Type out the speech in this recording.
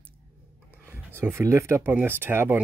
So if we lift up on this tab on